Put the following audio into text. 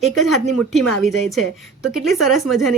એક જ હાથની મુઠ્ઠીમાં આવી જાય છે. તો કેટલી સરસ મજાની.